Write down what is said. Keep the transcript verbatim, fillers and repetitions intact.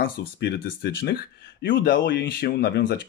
Seansów spirytystycznych i udało jej się nawiązać.